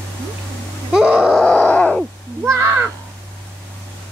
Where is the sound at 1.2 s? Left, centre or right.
Centre.